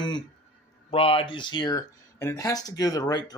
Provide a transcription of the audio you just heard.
Rod is here, and it has to go the right